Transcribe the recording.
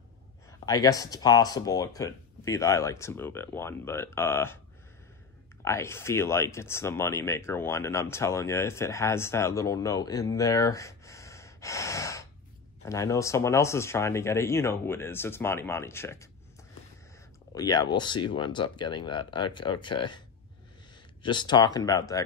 I guess it's possible it could be the I Like to Move It one, but I feel like it's the Moneymaker one, and I'm telling you, if it has that little note in there, and I know someone else is trying to get it, you know who it is. It's Money Money Chick. Yeah, we'll see who ends up getting that. Okay. Just talking about that.